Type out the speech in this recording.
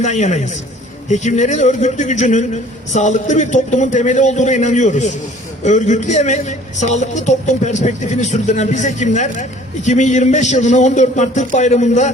Yanayız. Hekimlerin örgütlü gücünün sağlıklı bir toplumun temeli olduğuna inanıyoruz. Örgütlü emek, sağlıklı toplum perspektifini sürdüren biz hekimler 2025 yılının 14 Mart Tıp Bayramı'nda.